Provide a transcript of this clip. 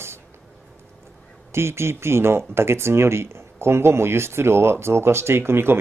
TPP の妥結により、今後も輸出量は増加していく見込み。